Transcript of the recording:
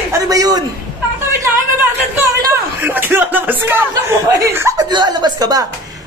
Ano ba yun? Nakatawid na kayo, may bakit ko, okay na! Ba't lumalabas ka? Ba't lumalabas ka ba?